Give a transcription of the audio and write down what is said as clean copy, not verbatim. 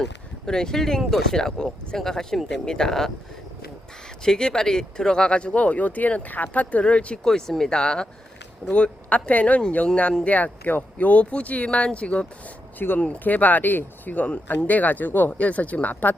그런 힐링 도시라고 생각하시면 됩니다. 다 재개발이 들어가 가지고 요 뒤에는 다 아파트를 짓고 있습니다. 그리고 앞에는 영남대학교 요 부지만 지금 개발이 지금 안 돼 가지고 여기서 지금 아파트.